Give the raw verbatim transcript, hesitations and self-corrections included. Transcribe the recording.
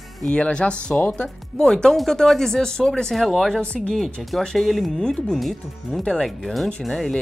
E ela já solta. Bom, então o que eu tenho a dizer sobre esse relógio é o seguinte, é que eu achei ele muito bonito, muito elegante, né? Ele